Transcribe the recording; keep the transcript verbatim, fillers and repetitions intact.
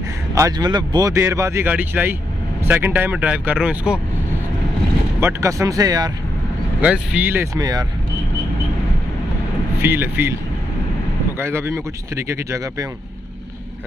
आज मतलब बहुत देर बाद ये गाड़ी चलाई, सेकंड टाइम मैं ड्राइव कर रहा हूँ इसको, बट कसम से यार गाइस फील है इसमें यार, फील है फील। तो गाइस अभी मैं कुछ तरीके की जगह पे हूँ।